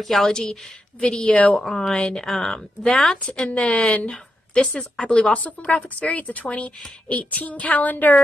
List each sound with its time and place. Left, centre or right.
0.0 s a woman's voice: centre; by 1.6 s left
1.6 s a woman's voice: centre
4.1 s a woman's voice: centre
7.1 s child singing: left